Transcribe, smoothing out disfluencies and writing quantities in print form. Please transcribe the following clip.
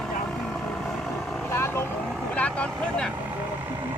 เวลาลงเวลาตอนขึ้นน่ะ